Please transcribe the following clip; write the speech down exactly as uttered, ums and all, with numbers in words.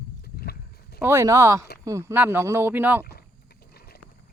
โอ้ยเนาะอืมน้ำหนองโนพี่น้อง